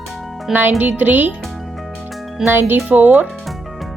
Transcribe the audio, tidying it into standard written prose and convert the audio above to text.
93, 94.